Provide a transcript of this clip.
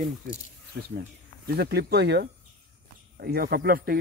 Specimen. This is a clipper here. You have a couple of tails.